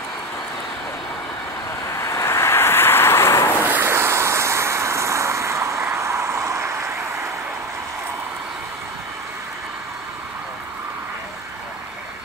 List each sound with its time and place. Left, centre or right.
2.0 s vehicle: left
3.6 s vehicle: right